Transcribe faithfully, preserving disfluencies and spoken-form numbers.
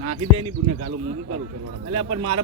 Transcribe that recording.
નાખી દે ની બુને ગાલો, હું શું કરું? એટલે પણ મારે.